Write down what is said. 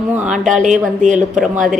ஆண்டாளே வந்து எழுப்புற மாதிரி.